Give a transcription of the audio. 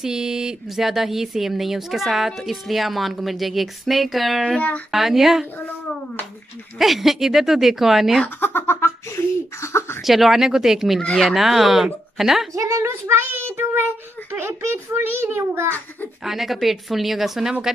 सी ज़्यादा ही सेम नहीं है उसके साथ, इसलिए अमान को मिल जाएगी एक स्नेकर। आनिया इधर तो देखो आनिया, चलो आनिया को तो एक मिल गया ना, है ना? आनिया का पेट फुल नहीं होगा, सुना वो।